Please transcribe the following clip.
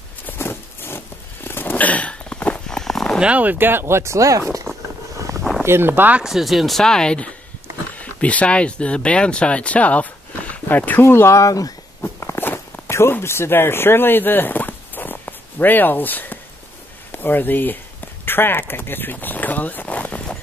Now we've got what's left in the boxes inside, besides the bandsaw itself, are two long tubes that are surely the rails, or the track, I guess we'd call it.